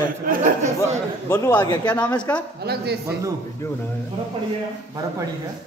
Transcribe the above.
बल्लू आ गया, क्या नाम है इसका? बल्लू। बर्फ पड़ी है, बर्फ पड़ी है।